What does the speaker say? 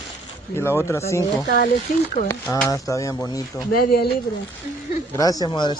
Y la otra 5. Esta vale 5. Ah, está bien bonito. Media libra. Gracias, madre.